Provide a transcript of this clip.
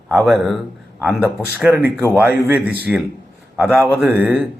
அவர் அந்த புஷ்கரணிக்கு வாயுவே திசையில், அதாவது